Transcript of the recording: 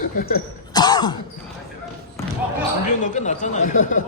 준비 운동 끝났잖아.